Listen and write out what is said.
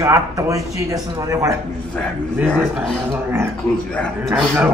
あって美味しいですので、これ。水ですかね。空気だよ。